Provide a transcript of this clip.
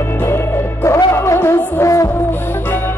El corazón.